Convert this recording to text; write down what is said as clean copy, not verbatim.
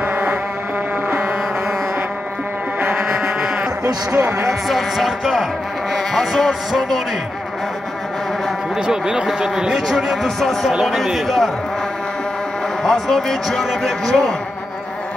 Уштур 100 сарка 1000 сомонӣ. Инчунин 200 сомонии дигар аз номи Ҷӯрабекҷон.